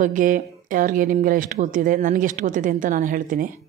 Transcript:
ಬಗ್ಗೆ ಯಾರಿಗೆ ನಿಮಗೆಲ್ಲ ಎಷ್ಟು ಗೊತ್ತಿದೆ, ನನಗೆ ಎಷ್ಟು ಗೊತ್ತಿದೆ ಅಂತ ನಾನು ಹೇಳ್ತೀನಿ.